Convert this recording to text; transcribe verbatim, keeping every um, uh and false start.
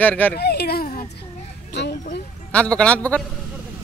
घर घर। हाथ पकड़, हाथ पकड़।